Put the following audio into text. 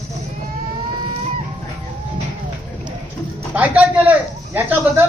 काय काय केलंय याच्याबद्दल.